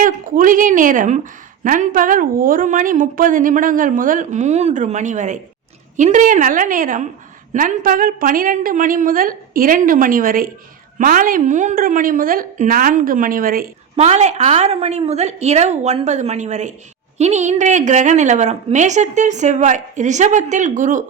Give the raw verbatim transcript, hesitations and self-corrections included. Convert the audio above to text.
குளிகை நேரம் நண்பகல் ஒரு மணி முப்பது நிமிடங்கள் முதல் மூன்று மணி வரை. இன்றைய நல்ல நேரம் நண்பகல் பனிரெண்டு மணி முதல் இரண்டு மணி வரை, மாலை மூன்று மணி முதல் நான்கு மணி வரை, மாலை ஆறு மணி முதல் இரவு ஒன்பது மணி வரை. இனி இன்றைய கிரக நிலவரம். மேஷத்தில் செவ்வாய், ரிஷபத்தில் குரு.